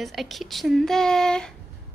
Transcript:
There's a kitchen there.